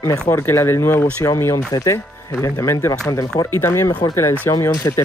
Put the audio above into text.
Mejor que la del nuevo Xiaomi 11T, evidentemente bastante mejor, y también mejor que la del Xiaomi 11T.